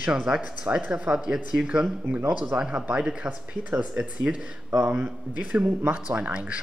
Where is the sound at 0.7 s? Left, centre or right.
Right.